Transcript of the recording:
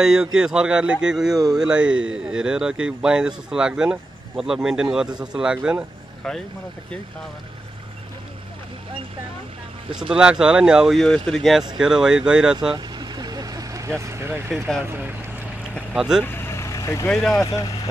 यो के सरकारले के यो यसलाई हेरेर केही बनाइदिएछ जस्तो लाग्दैन, मतलब मेन्टेन गर्दैछ जस्तो लाग्दैन? खै मलाई त केही थाहा भएन। त्यस्तो त लाग्छ होला नि, अब यो यसरी ग्यास खेर भइ गइरहेछ। ग्यास खेर गइरहेछ। हजुर? खै गइरहेछ।